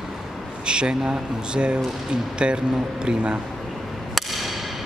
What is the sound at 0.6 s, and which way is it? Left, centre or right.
Speech, right.